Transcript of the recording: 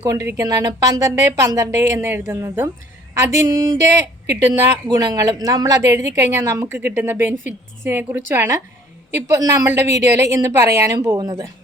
കൊണ്ടിരിക്കുന്നതാണ് 12 12 എന്ന് എഴുതുന്നതും അതിന്റെ കിട്ടുന്ന ഗുണങ്ങളും നമ്മളത് എഴുതി കഴിഞ്ഞാൽ നമുക്ക് കിട്ടുന്ന ബെനിഫിറ്റ്സിനെ കുറിച്ചുമാണ് ഇപ്പോൾ നമ്മളുടെ വീഡിയോയിൽ ഇന്ന് പറയാനും പോകുന്നത്.